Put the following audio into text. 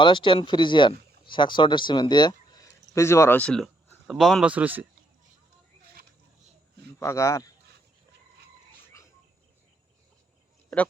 Holstein Friesian স্যাক্সর্ডের cement দিয়ে ফ্রিজি ভরা হয়েছিল, বহন বছর হয়েছে পাগার। এটা।